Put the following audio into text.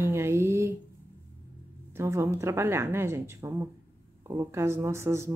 Aí. Então, vamos trabalhar, né, gente? Vamos colocar as nossas